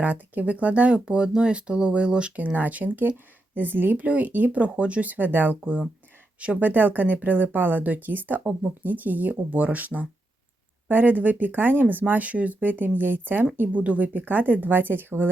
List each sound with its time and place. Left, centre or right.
0.0 s speech: right